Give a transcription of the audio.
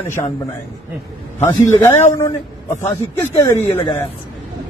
निशान बनाएंगे। फांसी लगाया उन्होंने, और फांसी किसके जरिए लगाया?